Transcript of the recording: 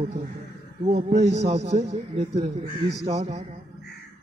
होता है, वो अपने हिसाब से लेते रहेंगे। जी स्टार्ट।